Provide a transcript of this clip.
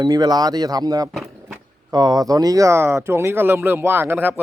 มีเวลาที่จะทำนะครับ ก็ตอนนี้ก็ช่วงนี้ก็เริ่มว่างกันนะครับ